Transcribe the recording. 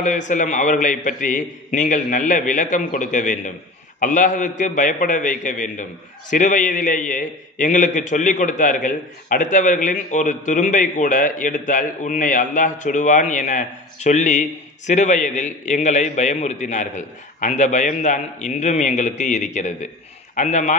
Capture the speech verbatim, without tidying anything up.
அலைஹி வஸல்லம் அவர்களை பற்றி நீங்கள் நல்ல விளக்கம் கொடுக்க வேண்டும். அல்லாஹுவுக்கு பயப்பட வைக்க வேண்டும். சிறுவயதிலேயே எங்களுக்கு சொல்லிக் கொடுத்தார்கள், அடுத்தவர்களின் ஒரு துரும்பை கூட எடுத்தால் உன்னை அல்லாஹ் சுடுவான் என சொல்லி சிறுவயதில் எங்களை பயமுறுத்தினார்கள். அந்த பயம்தான் இன்றும் எங்களுக்கு இருக்கிறது. அந்த.